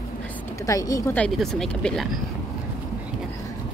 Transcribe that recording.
Dito tayo, iikot tayo dito sa may kabila. Ayan.